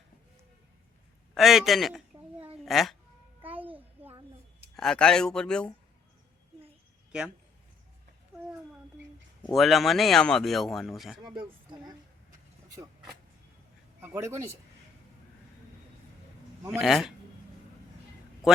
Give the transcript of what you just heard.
એ તને હે આ કાળી ઉપર બેવું કેમ? ઓલામાં નહીં, આમાં બેહવાનું છે. શેમાં બેવું છે તને? અક્ષો, આ ઘોડી કોની છે? મામાની હે? છે?